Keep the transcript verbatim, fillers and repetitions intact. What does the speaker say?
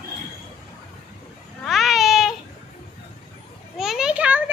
हाय, मैं नहीं खाऊंगा।